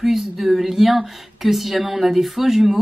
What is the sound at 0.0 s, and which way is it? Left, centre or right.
Speech, centre.